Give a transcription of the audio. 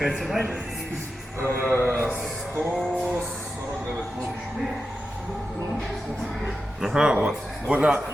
Ціна? 149 тисяч. Ага, от. Вона.